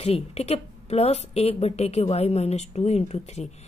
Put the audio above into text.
3, ठीक है, प्लस 1 बटे के y minus 2 into 3।